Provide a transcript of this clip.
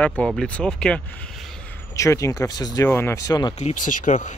По облицовке четенько все сделано, все на клипсочках.